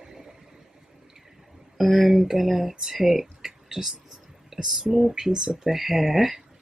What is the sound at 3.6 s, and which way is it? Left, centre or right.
Whispering, centre.